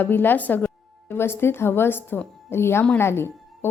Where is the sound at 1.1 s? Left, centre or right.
Left.